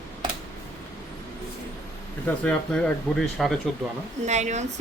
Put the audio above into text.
এটা আছে আপনার 1 ভরি 14.5 আনা। 91।